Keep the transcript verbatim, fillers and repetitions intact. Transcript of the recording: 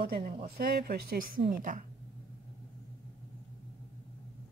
되는 것을 볼 수 있습니다.